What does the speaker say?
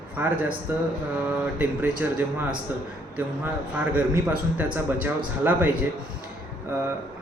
फार जास्त टेम्परेचर जेव्हा असतं तेव्हा फार गरमीपासून त्याचा बचाव झाला पाहिजे.